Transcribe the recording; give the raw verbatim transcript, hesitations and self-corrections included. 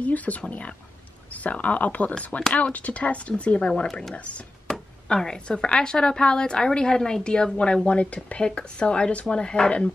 Used this one yet. So I'll, I'll pull this one out to test and see if I want to bring this. All right, so for eyeshadow palettes, I already had an idea of what I wanted to pick, so I just went ahead and